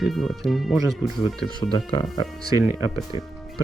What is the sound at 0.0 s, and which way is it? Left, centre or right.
Speech, centre.